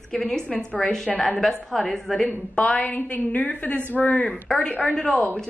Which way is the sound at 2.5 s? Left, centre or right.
Left.